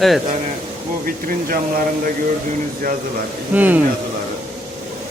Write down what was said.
Evet. Yani bu vitrin camlarında gördüğünüz yazılar, indirim yazıları.